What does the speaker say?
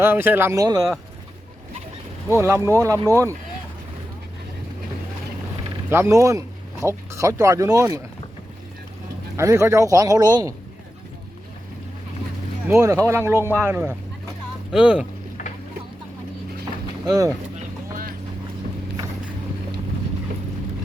ออไม่ใช่ลำโน้นเหรอ นู่นลำโน้นลำโน้น ลำโน้นเขาจอดอยู่โน้น อันนี้เขาจะเอาของเขาลง นู่นเขากำลังลงมาน่ะ เออ เออ